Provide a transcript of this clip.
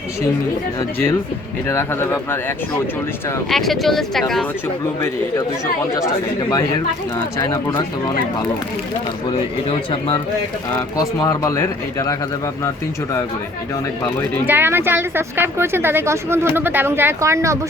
শিং জেল, এটা রাখা যাবে আপনার 140 টাকা করে। 140 টাকা। তারপর হচ্ছে ব্লুবেরি, এটা 250 টাকা। এটা বাইরের চায়না প্রোডাক্ট, তবে অনেক ভালো। তারপরে এটা হচ্ছে আপনার কসমো হারবালের, এটা রাখা যাবে আপনার 300 টাকা করে। এটা অনেক ভালো। এটা যারা আমার চ্যানেলটি সাবস্ক্রাইব করেছেন তাদেরকে অসংখ্য ধন্যবাদ, এবং যারা করেন না অবশ্যই।